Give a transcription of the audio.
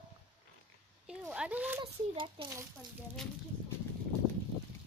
Ew, I don't want to see that thing open there. Just.